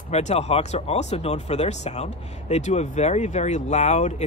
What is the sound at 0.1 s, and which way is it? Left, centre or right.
Speech, left.